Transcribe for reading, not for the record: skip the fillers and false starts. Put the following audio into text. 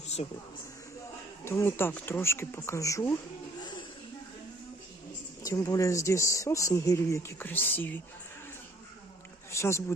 Всього. Тому так трошки покажу. Тем более здесь, о, снегири які красиві. Сейчас буду.